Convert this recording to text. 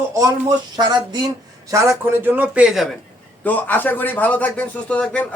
Almost সারাদিন সারাক্ষণের জন্য পেয়ে যাবেন। তো আশা করি ভালো থাকবেন, সুস্থ থাকবেন।